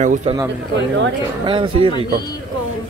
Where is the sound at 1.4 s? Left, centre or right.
Centre.